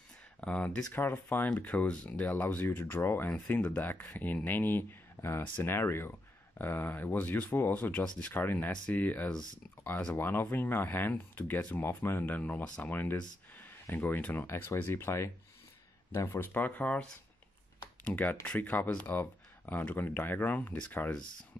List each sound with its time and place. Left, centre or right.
0.4 s speech: centre
0.9 s speech: left